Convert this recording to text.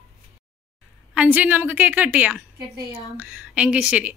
5 minute നമുക്ക് cake cut ചെയ്യാം. എങ്കിൽ ശരി.